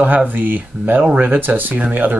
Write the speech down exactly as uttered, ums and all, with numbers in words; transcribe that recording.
Have the metal rivets as seen in the other.